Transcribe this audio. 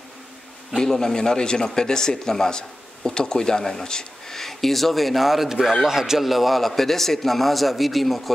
Bilo nam je naređeno 50 namaza u toku i dana i noći. Iz ove naredbe Allaha dželle ve ala 50 namaza vidimo.